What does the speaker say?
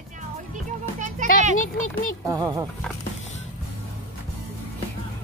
Nick, Nick, Nick.